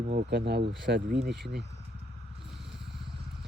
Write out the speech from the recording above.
Мого каналу Сад Вінниччини.